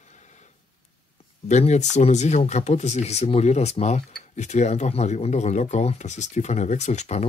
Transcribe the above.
Wenn jetzt so eine Sicherung kaputt ist, ich simuliere das mal, ich drehe einfach mal die untere locker, das ist die von der Wechselspannung.